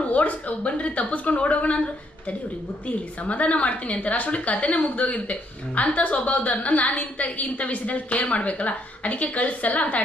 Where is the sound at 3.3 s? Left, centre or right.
Left.